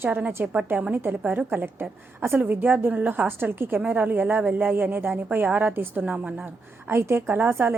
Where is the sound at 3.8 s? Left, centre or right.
Right.